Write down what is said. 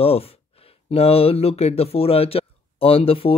Off. Now look at the 4-hour chart. On the 4